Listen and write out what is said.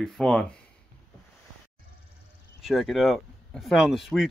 Be fun. Check it out. I found the sweet